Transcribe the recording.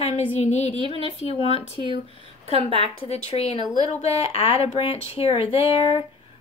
Time as you need, even if you want to come back to the tree in a little bit, add a branch here or there.